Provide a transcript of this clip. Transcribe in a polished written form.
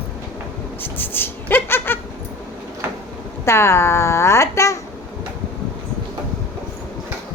Tata.